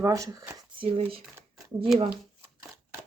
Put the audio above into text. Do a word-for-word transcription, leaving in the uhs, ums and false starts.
Ваших цілей. Діва.